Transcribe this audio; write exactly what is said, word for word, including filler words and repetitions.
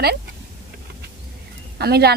আমি।